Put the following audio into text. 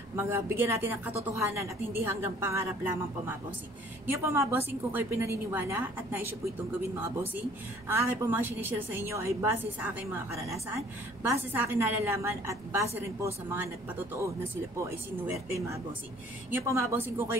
Bigyan natin ng katotohanan at hindi hanggang pangarap lamang po mga bossing. Ngayon po mga bossing, kung kayo pinaniniwala at nais po itong gawin mga bossing, ang aking po mga sinishare sa inyo ay base sa aking mga karanasan, base sa aking nalalaman at base rin po sa mga nagpatotoo na sila po ay sinuwerte mga bossing. Ngayon po mga bossing, kung kayo